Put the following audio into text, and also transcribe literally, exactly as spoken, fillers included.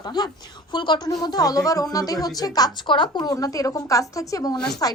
হ্যাঁ, ফুল কটনের মধ্যে অল ওভার ওড়নাতেই হচ্ছে কাজ করা, পুরো ওড়নাতে এরকম কাজ থাকছে এবং ওনার সাইড।